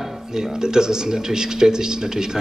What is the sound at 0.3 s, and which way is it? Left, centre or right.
A man's voice, right.